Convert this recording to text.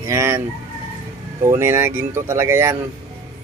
Yan. Tunay na ginto talaga yan.